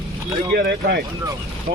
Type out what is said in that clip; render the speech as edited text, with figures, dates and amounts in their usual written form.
1161.